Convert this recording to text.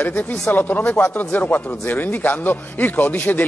Rete fissa l'894 040 indicando il codice del